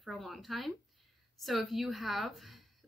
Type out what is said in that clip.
for a long time. So if you have